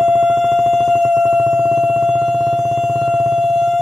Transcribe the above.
(no speech)